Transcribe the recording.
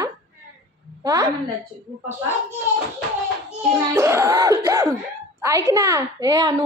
हा? म्हणला चिकू पप्पा ते नाही. ऐक ना ए अनु.